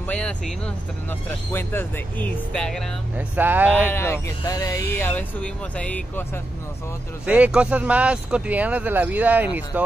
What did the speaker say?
Vayan a seguirnos en nuestras cuentas de Instagram. Exacto. Para que estar ahí, a ver, subimos ahí cosas nosotros. Sí, cosas más cotidianas de la vida en